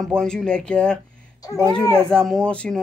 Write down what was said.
Bonjour les cœurs, bonjour les amours. Sinon.